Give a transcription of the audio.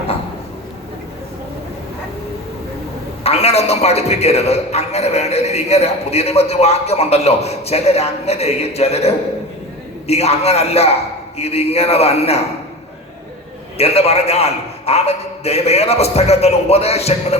അങ്ങനൊന്നും പഠിപ്പിക്കരുത്. അങ്ങനെ വേണേലും ഇങ്ങനെ പുതിയ നിയമത്തിൽ വാക്യമുണ്ടല്ലോ, ചിലരങ്ങനെയും ചിലര് അങ്ങനല്ല, ഇതിങ്ങനെ തന്നെ എന്ന് പറഞ്ഞാൽ ആ വേദപുസ്തകത്തിലെ ഉപദേശങ്ങളും.